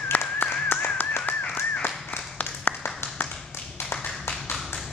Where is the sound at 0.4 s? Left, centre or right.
Left.